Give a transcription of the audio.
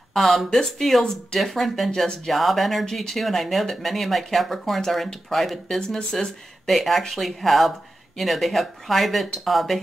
This feels different than just job energy too, and I know that many of my Capricorns are into private businesses. They actually have, you know, they have private, they